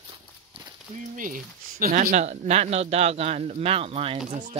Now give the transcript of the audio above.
What do you mean? Not no doggone mountain lions and stuff.